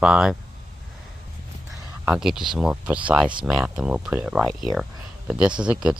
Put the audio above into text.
I'll get you some more precise math and we'll put it right here. But this is a good